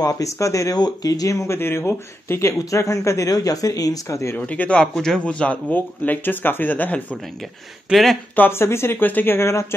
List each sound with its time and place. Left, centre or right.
0.0 s speech: left
0.7 s speech: left
1.6 s speech: left
4.4 s a man's voice: centre
7.9 s speech: centre
8.4 s speech: left